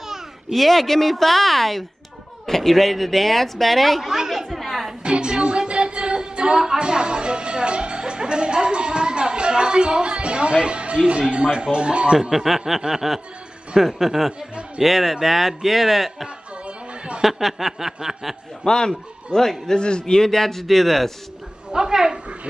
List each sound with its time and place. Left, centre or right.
0.5 s a woman's voice: centre
4.6 s music: centre
5.0 s music: right
6.8 s music: right
11.5 s speech: right
12.2 s speech: centre
16.6 s music: right
17.2 s speech: centre
18.6 s a man's voice: left
20.2 s a woman's voice: centre
21.7 s a woman's voice: right